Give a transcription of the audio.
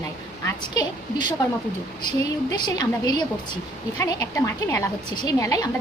আজকে বিশ্বকর্মা পুজো, সেই উদ্দেশ্যেই আমরা বেরিয়ে পড়ছি। এখানে একটা মাঠে মেলা হচ্ছে, সেই মেলায় আমরা।